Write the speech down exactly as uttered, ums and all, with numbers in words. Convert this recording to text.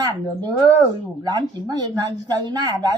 ามเด้อเด้อลูกหลานสิมาเฮ็ดให้ใส่หน้าใด